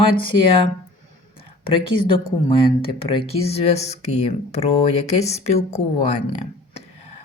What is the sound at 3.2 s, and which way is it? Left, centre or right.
Speech, left.